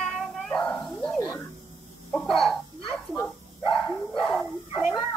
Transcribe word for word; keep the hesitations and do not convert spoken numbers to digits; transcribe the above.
Ou quatro? Quatro? Um, dois, três.